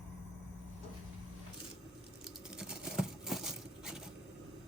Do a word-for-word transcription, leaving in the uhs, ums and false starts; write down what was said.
(no speech)